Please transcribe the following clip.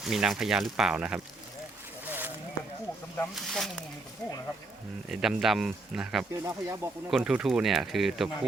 มีนางพญาหรือเปล่านะครับ ผู้ดำๆที่ก้นมุมมีตัวผู้นะครับ ไอ้ดำๆนะครับ เจอนางพญาบอกคุณ ก้นทู่ๆเนี่ยคือตัวผู้